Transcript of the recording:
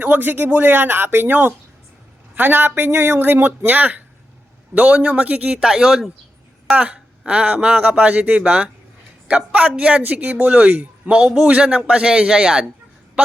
Huwag si Quiboloy hanapin nyo. Hanapin nyo yung remote niya. Doon nyo makikita yon. Mga kapositive ha. Kapag yan si Quiboloy, maubusan ng pasensya yan.